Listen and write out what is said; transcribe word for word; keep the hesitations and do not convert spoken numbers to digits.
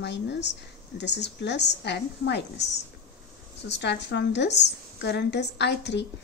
Minus, this is plus and minus. So start from this, current is I three.